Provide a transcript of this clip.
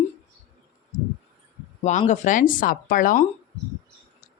வாங்க ஃப்ரெண்ட்ஸ், அப்பளம்.